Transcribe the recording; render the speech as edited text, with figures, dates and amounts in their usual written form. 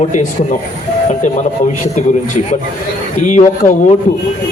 Vote వేసుకున్నాం అంటే మన భవిష్యత్తు గురించి. బట్ ఈ ఒక్క ఓటు